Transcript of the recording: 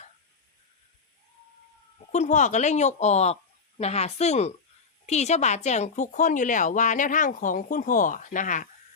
คุณพ่อก็เลยยกออกนะคะ ซึ่ง ที่ชาวบ้านแจ้งทุกคนอยู่แล้วว่าแนวทางของคุณพ่อนะคะ